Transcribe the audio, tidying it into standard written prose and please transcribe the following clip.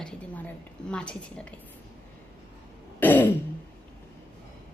লাঠি দিয়ে মারার মাছি ছিল গাইস।